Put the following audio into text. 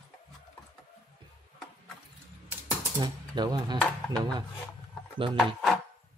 Đó, đổ vào ha, đổ vào bơm này.